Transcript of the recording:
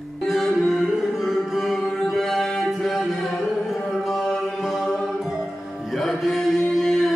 Gönül gurbet ele varmaz. Ya gelin.